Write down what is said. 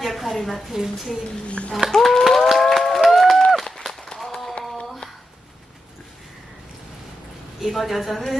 역할을 맡은 최인입니다. 이번 여정은